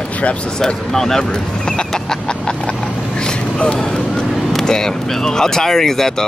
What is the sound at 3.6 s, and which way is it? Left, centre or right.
Vehicle, left.